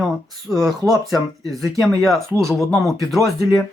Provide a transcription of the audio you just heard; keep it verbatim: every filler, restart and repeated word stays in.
с- е, хлопцям, з якими я служу в одному підрозділі.